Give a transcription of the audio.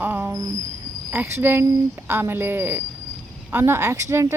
Accident, ಆಮೇಲೆ accidental.